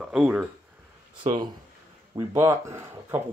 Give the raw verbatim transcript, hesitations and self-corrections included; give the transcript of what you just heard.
Odor. So we bought a couple.